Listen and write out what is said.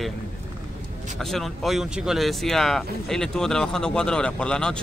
Hoy un chico le decía, él estuvo trabajando 4 horas por la noche.